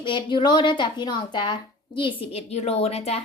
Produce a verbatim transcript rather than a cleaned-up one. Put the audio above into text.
เอ็ดยูโรนะจ๊ะพี่น้องจ้ายี่สิบเอ็ดยูโรนะจ๊ะ